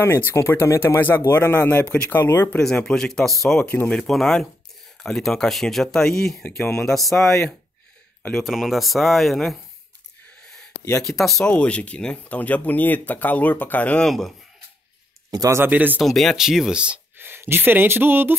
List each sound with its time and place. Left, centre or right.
0.0 s speech: left
2.6 s speech: centre
3.5 s speech: left
4.1 s speech: centre
8.2 s speech: left
8.5 s speech: centre
10.2 s a sound: centre
11.0 s speech: centre
11.4 s speech: centre
14.0 s speech: centre
15.3 s speech: right
15.7 s speech: right
16.0 s speech: centre
17.2 s speech: right